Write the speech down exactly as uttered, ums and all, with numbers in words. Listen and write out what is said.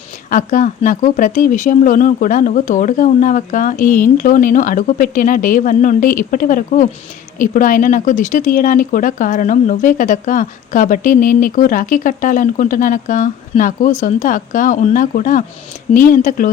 అక్క, నాకు ప్రతి విషయంలోనూ కూడా నువ్వు తోడుగా ఉన్నావక్క. ఈ ఇంట్లో నేను అడుగుపెట్టిన డే వన్ నుండి ఇప్పటి వరకు ఇప్పుడు ఆయన నాకు దిష్టి తీయడానికి కూడా కారణం నువ్వే కదక్కా. కాబట్టి నేను నీకు రాఖీ కట్టాలనుకుంటున్నానక్క. నాకు సొంత అక్క ఉన్నా కూడా నీ అంత క్లోజ్.